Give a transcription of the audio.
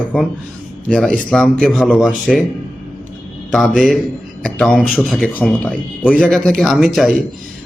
যখন যারা ইসলামকে ভালোবাসে তাদের একটা অংশ থাকে ক্ষমতায়। ওই জায়গা থেকে আমি চাই।